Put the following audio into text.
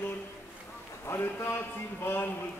Arătați-mi banul.